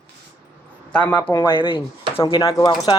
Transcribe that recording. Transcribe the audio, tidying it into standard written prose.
Tama pong wiring. So, ang ginagawa ko sa